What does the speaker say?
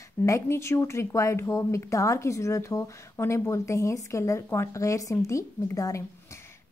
Magnitude required हो, मिकदार की ज़रूरत हो, उन्हें बोलते हैं स्केलर गैर सिमती मिकदारें।